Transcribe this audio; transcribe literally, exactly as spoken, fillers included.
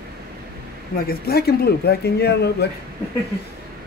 I'm like, it's black and blue, black and yellow, black.